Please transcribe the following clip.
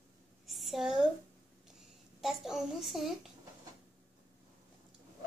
So that's almost it.